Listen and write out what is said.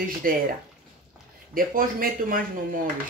Frigideira. Depois meto mais no molho.